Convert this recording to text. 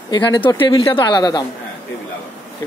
এখানে তো টেবিলটা তো আলাদা দাম। হ্যাঁ, টেবিল আলাদা।